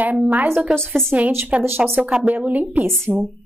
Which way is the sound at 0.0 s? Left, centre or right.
Right.